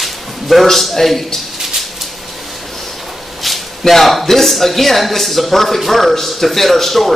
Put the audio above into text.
Verse 8. Now, this, again, this is a perfect verse to fit our story.